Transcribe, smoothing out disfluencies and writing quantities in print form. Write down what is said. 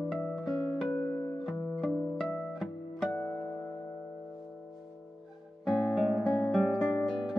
(no speech)